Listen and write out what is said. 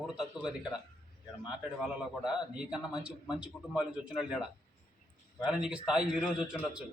ఎవరు తక్కువ కదా ఇక్కడ. ఇక్కడ మాట్లాడే వాళ్ళలో కూడా నీకన్నా మంచి మంచి కుటుంబాల నుంచి వచ్చిన వాళ్ళు లేడా. ఒకవేళ నీకు స్థాయి ఈ రోజు వచ్చి ఉండొచ్చు.